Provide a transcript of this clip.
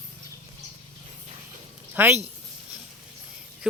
เฮ้ย คือ